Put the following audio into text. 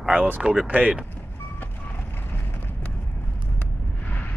All right, let's go get paid.